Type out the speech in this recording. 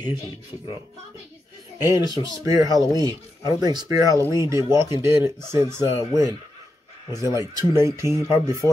Here's you flip it off. And it's from Spirit Halloween. I don't think Spirit Halloween did Walking Dead since when? Was it like 2019? Probably before.